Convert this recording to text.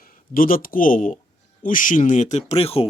Додатково ущільнити, приховати.